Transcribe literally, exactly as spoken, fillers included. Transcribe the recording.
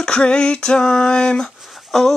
Crate time! Oh.